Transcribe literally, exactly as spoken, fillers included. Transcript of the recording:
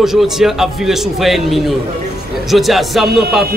Jodi a ap vire sou vrè ènmi nou. Jodi a zam nan pa pou.